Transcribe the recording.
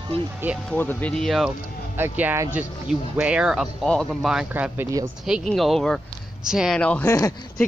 It for the video. Again, just beware of all the Minecraft videos taking over channel.